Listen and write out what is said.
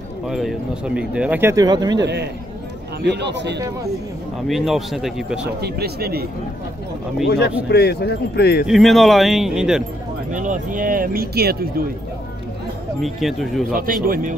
Olha aí, o nosso amigo dele. Aqui é teu já também, dele? É. A 1.900. A 1.900 aqui, pessoal. Tem preço vender. A 1.900. Hoje é com preço, hoje é com preço. E os menores lá, hein, Délio? Os menorzinhos é 1.500 dois. 1.500 dois lá, Só tem dois mil.